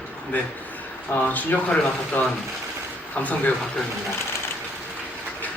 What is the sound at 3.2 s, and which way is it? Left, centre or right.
Speech, left.